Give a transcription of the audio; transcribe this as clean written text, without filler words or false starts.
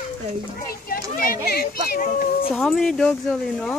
So how many dogs are in all?